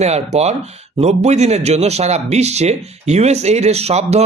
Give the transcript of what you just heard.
নেওয়ার পর 90 দিনের জন্য সারা বিশ্বে ইউএসএইড এর সব ধরনের।